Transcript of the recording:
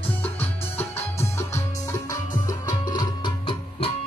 (no speech)